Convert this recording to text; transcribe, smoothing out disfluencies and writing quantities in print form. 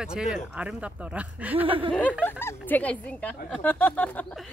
제일 아름답더라. 제가 있으니까.